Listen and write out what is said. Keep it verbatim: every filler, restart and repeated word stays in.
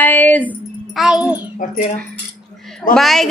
और तेरा? बाय।